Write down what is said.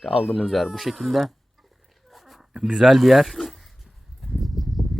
Kaldığımız yer bu şekilde. Güzel bir yer.